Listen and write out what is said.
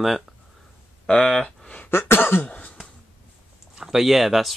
That. But yeah, that's